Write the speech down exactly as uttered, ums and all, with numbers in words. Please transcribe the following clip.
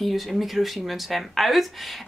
Hier dus in microsiemens hem uit.